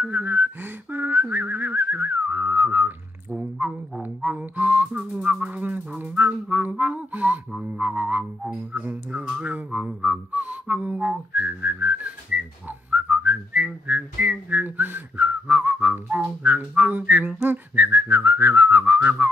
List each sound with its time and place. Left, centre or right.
0.0 s whistling: right
4.0 s music: right
6.8 s a sound: right
7.8 s music: right
9.4 s music: right
10.0 s whistling: right